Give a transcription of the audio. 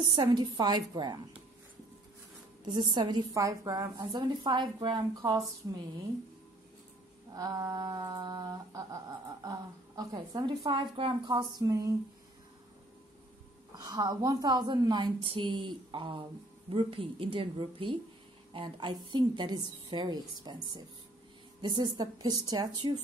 75 gram. This is 75 gram, and 75 gram cost me okay, 75 gram cost me 1090 rupee, Indian rupee, and I think that is very expensive. This is the pistachio.